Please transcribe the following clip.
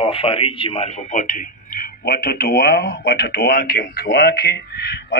Wafariji mahali popote, watoto wao, watoto wake, mke wake.